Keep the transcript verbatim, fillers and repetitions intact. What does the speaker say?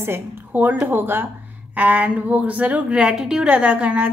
से होल्ड होगा एंड वो ज़रूर ग्रेटिट्यूड अदा करना।